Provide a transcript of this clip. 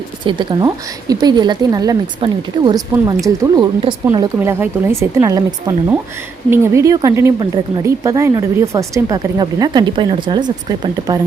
சேர்த்துக்கணும். இப்போ இது எல்லாத்தையும் நல்லா மிக்ஸ் பண்ணி விட்டுட்டு ஒரு ஸ்பூன் மஞ்சள் தூள், 1.5 ஸ்பூன் அளவுக்கு மிளகாய் தூளையும் சேர்த்து நல்லா மிக்ஸ் பண்ணணும். நீங்கள் வீடியோ கண்டினியூ பண்ணுறதுக்கு முன்னாடி இப்போ தான் என்னோடய video first time பார்க்குறீங்க அப்படின்னா கண்டிப்பாக என்னோட சேனலை சப்ஸ்கிரைப் பண்ணிட்டு பாருங்கள்.